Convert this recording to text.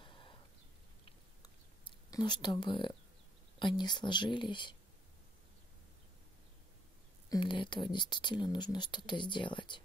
Ну, чтобы они сложились, для этого действительно нужно что-то сделать.